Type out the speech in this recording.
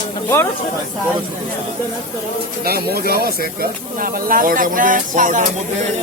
বড় ছোট। বড় ছোট না, মজাও আছে একটা। বড়টার মধ্যে।